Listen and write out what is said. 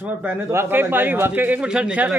पहने तो पता लग जाए, वाकई भाजी, वाकई। एक मिनट।